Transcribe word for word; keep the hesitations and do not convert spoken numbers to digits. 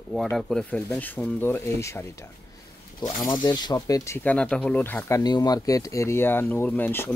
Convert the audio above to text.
Order করে ফেলবেন সুন্দর এই শাড়িটা। তো আমাদের শপের ঠিকানাটা হলো Dhaka new market area, Noor mansion.